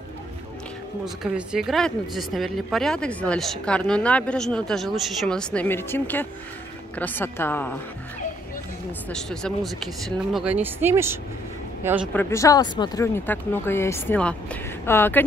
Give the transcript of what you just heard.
Музыка везде играет, но здесь навели порядок, сделали шикарную набережную, даже лучше, чем у нас на Имеретинке. Красота. Единственное, что из-за музыки сильно много не снимешь. Я уже пробежала, смотрю, не так много я и сняла.